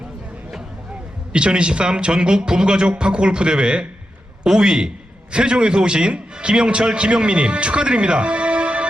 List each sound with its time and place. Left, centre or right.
1.3 s a man's voice: right